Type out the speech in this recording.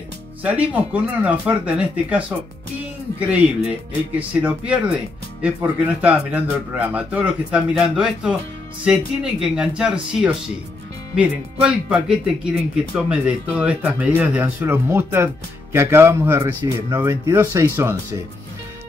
Salimos con una oferta en este caso increíble. El que se lo pierde es porque no estaba mirando el programa. Todos los que están mirando esto se tienen que enganchar sí o sí. Miren, ¿cuál paquete quieren que tome de todas estas medidas de anzuelos Mustad que acabamos de recibir? 92611.